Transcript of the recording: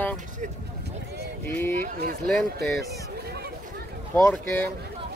Y mis lentes, porque